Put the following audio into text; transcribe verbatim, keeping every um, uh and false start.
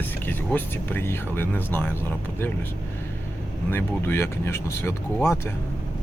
Якісь гості приїхали, не знаю, зараз подивлюсь. Не буду я, звісно, святкувати.